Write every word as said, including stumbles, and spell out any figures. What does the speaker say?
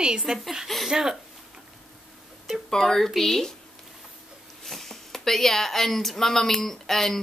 They're, look, they're Barbie. Barbie. But yeah, and my mummy and